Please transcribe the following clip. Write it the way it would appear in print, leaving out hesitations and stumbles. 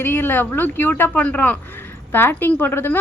தெரியல, அவ்வளோ க்யூட்டாக பண்ணுறான். பேட்டிங் பண்ணுறதுமே.